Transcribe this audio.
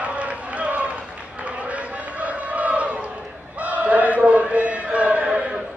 Second goal.